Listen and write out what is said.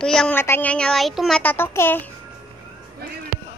Tuh yang matanya nyala itu mata toke.